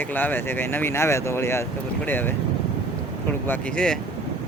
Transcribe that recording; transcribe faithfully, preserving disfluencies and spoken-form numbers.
એકલા આવે છે, કંઈ નવીન આવે તો વળી આ ખબર પડે. હવે થોડુંક બાકી છે.